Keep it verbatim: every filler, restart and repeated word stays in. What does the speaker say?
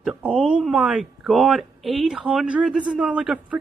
Oh my god, eight hundred? This is not like a freaking